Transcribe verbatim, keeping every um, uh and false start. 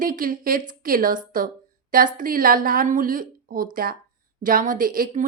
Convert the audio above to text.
देखील हेच केलं असतं. त्या स्त्रीला लहान मुली होत्या, ज्यामध्ये एक.